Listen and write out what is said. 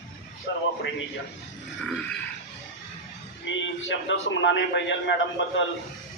सर्व प्रेमीजन, मी शब्दसुमनाने बैजल मॅडमबद्दल.